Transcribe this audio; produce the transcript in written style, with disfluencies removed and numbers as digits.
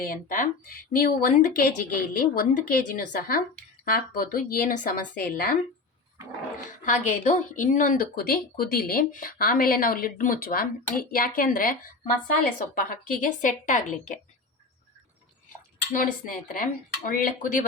ಅಂತ. ನೀವು 1 ಕೆಜಿಗೆ ಇಲ್ಲಿ 1 ಕೆಜಿನೂ ಸಹ ಹಾಕ್ಬೋದು, ಏನು ಸಮಸ್ಯೆ ಇಲ್ಲ. ಹಾಗೆ ಇದು ಇನ್ನೊಂದು ಕುದಿ ಕುದೀಲಿ, ಆಮೇಲೆ ನಾವು ಲಿಡ್ ಮುಚ್ಚುವ. ಯಾಕೆಂದರೆ ಮಸಾಲೆ ಸ್ವಲ್ಪ ಅಕ್ಕಿಗೆ ಸೆಟ್ ಆಗಲಿಕ್ಕೆ. ನೋಡಿ ಸ್ನೇಹಿತರೆ, ಒಳ್ಳೆ ಕುದಿ.